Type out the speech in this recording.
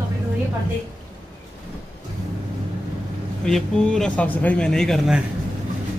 और ये पूरा साफ सफाई मैंने ही करना है।